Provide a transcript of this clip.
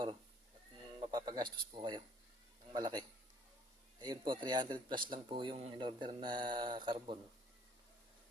At mapapagastos po kayo ng malaki. Ayun po, 300 plus lang po yung in-order na carbon.